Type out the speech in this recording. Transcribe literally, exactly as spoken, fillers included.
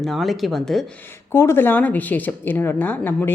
நாளைக்கு வந்து கூடுதலான விசேஷம் என்னன்னா நம்முடைய.